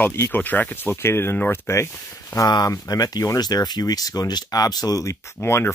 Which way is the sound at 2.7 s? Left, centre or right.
Left.